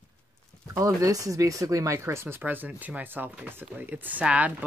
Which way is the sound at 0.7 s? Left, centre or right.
Right.